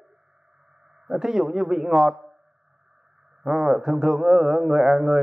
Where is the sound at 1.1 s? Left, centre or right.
Centre.